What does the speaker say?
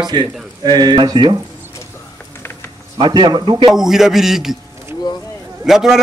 Macio machia nduke. Ahuhire biringi na tũrenda.